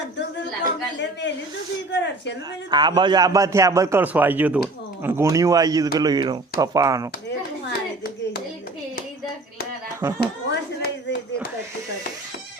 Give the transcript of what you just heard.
તો પેલું કોમ મેલ્યું તું કે કરે છેલ્લું મેલ્યું. આ બાજુ, આ બાજુથી આ બાજુ કરશો આવી ગયું હતું, ગુણિયું આવી ગયું હતું પેલું એનું કપાનું. તું મારે તો કે પેલી દખલા. હોશ રહી જઈ તે કરતી કરતી.